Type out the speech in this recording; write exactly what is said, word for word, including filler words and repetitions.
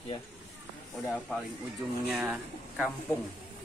Ya, udah paling ujungnya kampung.